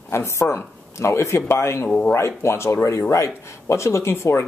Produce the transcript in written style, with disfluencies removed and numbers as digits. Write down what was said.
and firm. Now, if you're buying ripe ones, already ripe, what you're looking for